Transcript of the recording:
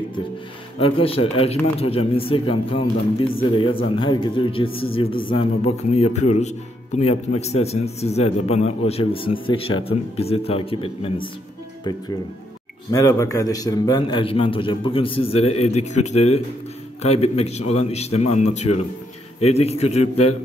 Arkadaşlar, Ercüment Hocam Instagram kanalından bizlere yazan herkese ücretsiz yıldızname bakımı yapıyoruz. Bunu yaptırmak isterseniz sizler de bana ulaşabilirsiniz. Tek şartım bizi takip etmeniz. Bekliyorum. Merhaba kardeşlerim, ben Ercüment Hoca. Bugün sizlere evdeki kötüleri kaybetmek için olan işlemi anlatıyorum. Evdeki kötülükler